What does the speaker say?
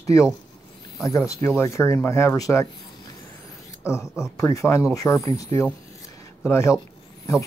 Steel. I got a steel that I carry in my haversack, a pretty fine little sharpening steel that helps.